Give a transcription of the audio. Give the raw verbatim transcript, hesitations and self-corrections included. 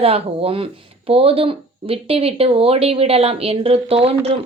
போதும், விட்டுவிட்டு ஓடிவிடலாம் என்று தோன்றும்.